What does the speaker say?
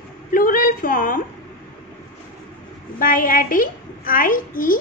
Plural form by adding